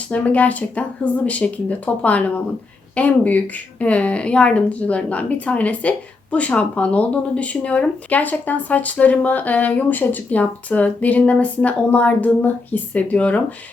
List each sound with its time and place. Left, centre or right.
0.1 s speech: left